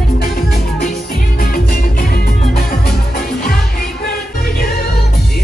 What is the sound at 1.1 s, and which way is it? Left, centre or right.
Music, left.